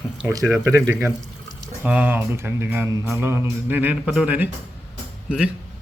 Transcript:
โอเคเดี๋ยวไปเด้งดึงกัน อ๋อดูแข็งดึงกันเอาแล้วนี่นี่มาดูหน่อยนี่ ดูดิ